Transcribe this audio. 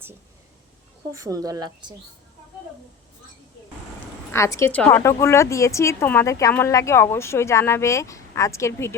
খুব সুন্দর লাগছে। আজকে ফটোগুলো দিয়েছি, তোমাদের কেমন লাগে অবশ্যই জানাবে। আজকের ভিডিও।